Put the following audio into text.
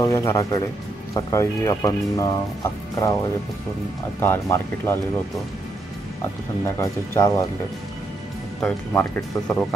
जाऊया घराकडे. सकाळी आपण 11 वाजेपासून आता मार्केटला आलेलो होतो. आता संध्याकाळचे 4 वाजले. आता इथलं मार्केटचं सर्व.